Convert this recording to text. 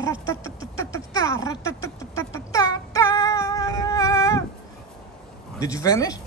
Did you finish?